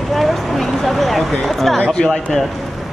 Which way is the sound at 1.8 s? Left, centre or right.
Centre.